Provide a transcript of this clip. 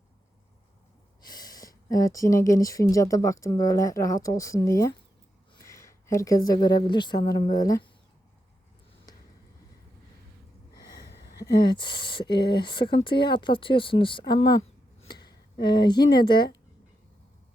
Evet, yine geniş fincanda baktım böyle rahat olsun diye. Herkes de görebilir sanırım böyle. Evet, sıkıntıyı atlatıyorsunuz ama yine de.